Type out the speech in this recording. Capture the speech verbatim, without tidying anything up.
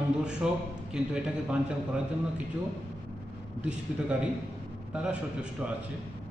উৎসব, কিন্তু এটাকে বানচাল করার জন্য কিছু দুষ্কৃতকারী তারা সচেষ্ট আছে।